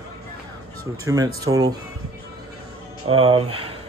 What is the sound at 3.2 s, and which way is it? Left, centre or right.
Speech, centre.